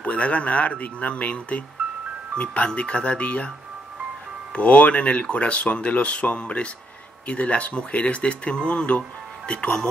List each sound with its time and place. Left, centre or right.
0.0 s speech: left
4.6 s speech: left